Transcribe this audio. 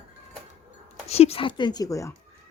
14cm고요.